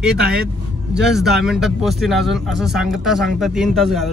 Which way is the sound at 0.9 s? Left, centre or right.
Centre.